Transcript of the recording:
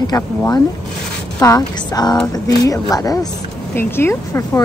Pick up one box of the lettuce. Thank you for